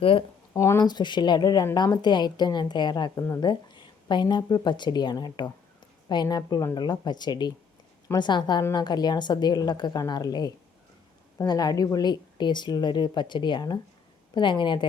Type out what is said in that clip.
ഓണം സ്പെഷ്യലായിട്ട് രണ്ടാമത്തെ ഐറ്റം ഞാൻ തയ്യാറാക്കുന്നത് പൈനാപ്പിൾ പച്ചടിയാണ് കേട്ടോ. പൈനാപ്പിൾ കൊണ്ടുള്ള പച്ചടി നമ്മൾ സാധാരണ കല്യാണ സദ്യകളിലൊക്കെ കാണാറില്ലേ? അപ്പോൾ നല്ല അടിപൊളി ടേസ്റ്റിലുള്ളൊരു പച്ചടിയാണ്. അപ്പോൾ ഇതെങ്ങനെയാണ്?